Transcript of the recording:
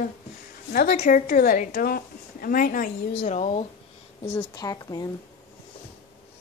Another character that I might not use at all is this Pac-Man.